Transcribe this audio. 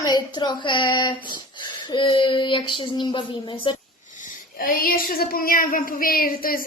Trochę, jak się z nim bawimy. Jeszcze zapomniałem wam powiedzieć, że to jest